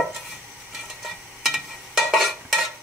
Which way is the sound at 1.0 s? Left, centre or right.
Centre.